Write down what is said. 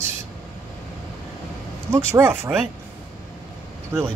Looks rough, right? It really